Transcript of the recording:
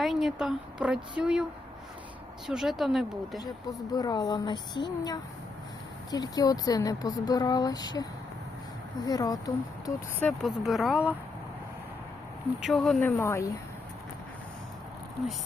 Зайнята, працюю, сюжета не буде. Вже позбирала насіння, тільки оце не позбирала ще. Гератум. Тут все позбирала, нічого немає.